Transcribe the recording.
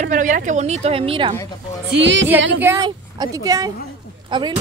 Pero vieras qué bonito se mira. Sí, ¿Y aquí qué hay? ¿Aquí qué hay? Abril.